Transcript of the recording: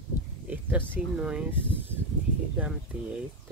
Esta sí no es gigante, esta.